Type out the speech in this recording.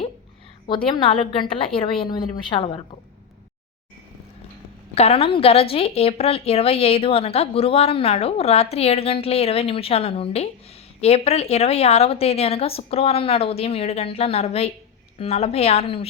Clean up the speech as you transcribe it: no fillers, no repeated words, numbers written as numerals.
ఉదయం 4 గంటల 28 నిమిషాల వరకు. కరణం గరజి ఏప్రిల్ 25 అనగా గురువారం నాడు రాత్రి 7 గంటల 20 నిమిషాల నుండి ఏప్రిల్ 26వ తేదీ అనగా శుక్రవారం నాడు ఉదయం 7 గంటల 46 నిమిషాల.